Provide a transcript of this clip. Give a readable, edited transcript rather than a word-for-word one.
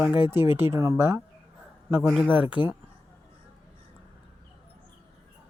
வெங்காயத்தையும் வெட்டிட்டோம் நம்ம. இன்னும் கொஞ்சம் தான் இருக்குது.